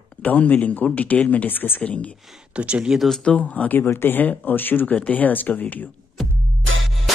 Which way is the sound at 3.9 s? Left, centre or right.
Left.